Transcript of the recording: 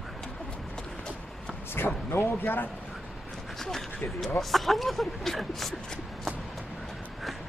しかもノーギャラ。来てるよ。寒い。